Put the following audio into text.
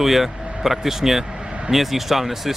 Praktycznie niezniszczalny system.